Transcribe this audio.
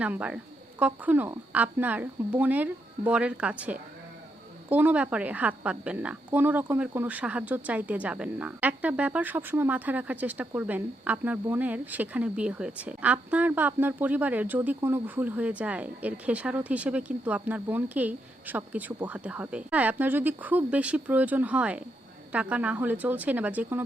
Number, কখনো আপনার বোনের বরের কাছে কোনো ব্যাপারে হাত পাতবেন না, কোনো রকমের কোনো সাহায্য চাইতে যাবেন না। একটা ব্যাপার সবসময় মাথায় রাখার চেষ্টা করবেন, আপনার বোনের সেখানে বিয়ে হয়েছে, আপনার বা আপনার পরিবারের যদি কোনো ভুল হয়ে যায়, এর খেসারত হিসেবে কিন্তু আপনার বোনকেই সবকিছু পোহাতে হবে। তাই আপনার যদি খুব বেশি প্রয়োজন হয়, টাকা না হলে চলছে না বা যে কোনো